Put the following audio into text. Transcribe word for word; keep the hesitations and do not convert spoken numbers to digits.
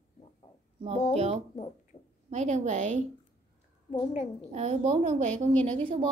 Một chục. Một chục. Mấy đơn vị? Bốn đơn vị. Ừ, bốn đơn vị, con nhìn ở cái số bốn.